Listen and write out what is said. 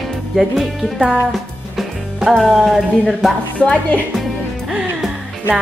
Jadi kita dinner bakso aja. Nah,